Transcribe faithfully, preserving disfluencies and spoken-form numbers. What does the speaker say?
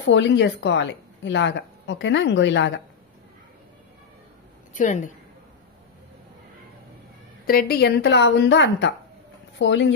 Folding చేసుకోవాలి ఇలాగా, ఓకేనా? ఇంగో ఇలాగా చూడండి, థ్రెడ్ ఎంత లావు ఉందో అంత ఫోల్డింగ్.